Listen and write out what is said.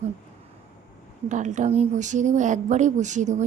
ডালটা আমি বসিয়ে দেবো, একবারেই বসিয়ে দেবো।